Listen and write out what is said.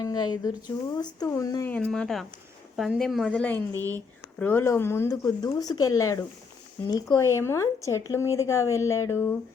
ఎదురు చూస్తూ ఉన్నాయన్నమాట. పందెం మొదలైంది. రోలో ముందుకు దూసుకెళ్ళాడు. నికో ఏమో చెట్ల మీదుగా వెళ్ళాడు.